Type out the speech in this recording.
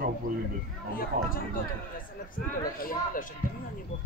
Powinien być. Ja powiedziałam do Domina, napisałam do Lecha, ja mówię, Leszek, Domina nie było.